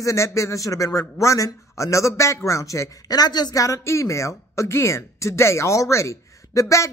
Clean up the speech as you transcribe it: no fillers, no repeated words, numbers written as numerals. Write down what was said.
That business should have been running another background check. And I just got an email again today already. The